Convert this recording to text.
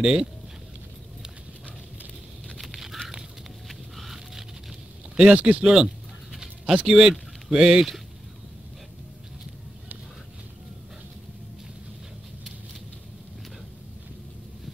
Hey Husky, slow down. Husky, wait, wait.